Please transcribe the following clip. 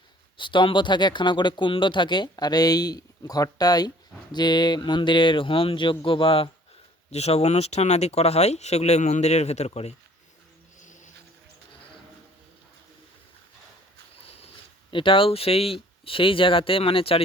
স্তম্ভ থাকে, একখানা করে কুণ্ড থাকে। আর এই ঘরটাই যে মন্দিরের হোম যজ্ঞ বা যেসব অনুষ্ঠান আদি করা হয় সেগুলো এই মন্দিরের ভেতর করে। এটাও সেই জায়গাতে মানে চারি।